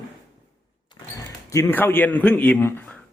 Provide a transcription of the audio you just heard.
กินข้าวเย็นเพิ่งอิ่ม